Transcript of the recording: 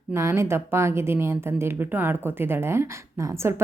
ನಾನೇ ದಪ್ಪ ಆಗಿದ್ದೀನಿ ಅಂತಂದು ಹೇಳ್ಬಿಟ್ಟು ಆಡ್ಕೋತಿದ್ದಾಳೆ. ನಾನು ಸ್ವಲ್ಪ.